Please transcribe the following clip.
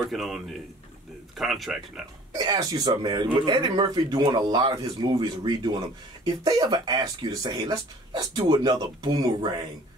Working on the contracts now. Let me ask you something, man. With Eddie Murphy doing a lot of his movies and redoing them, if they ever ask you to say, hey, let's do another Boomerang,